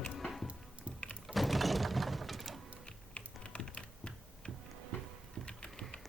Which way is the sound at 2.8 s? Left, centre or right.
Centre.